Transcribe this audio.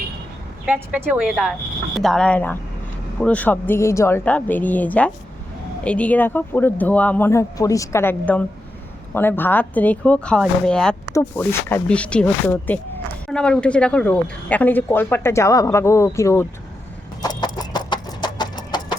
প্যাচ প্যাচে weather, দাঁড়ায় না, পুরো সব দিকেই জলটা বেরিয়ে যায়। এইদিকে দেখো পুরো ধোয়া, মনে হয় পরিষ্কার একদম, মানে ভাত রেখেও খাওয়া যাবে, এত পরিষ্কার বৃষ্টি হতে হতে। এখন আবার উঠেছে দেখো রোদ। এখন এই যে কলপাটটা যাওয়া, বাবা গো কি রোদ।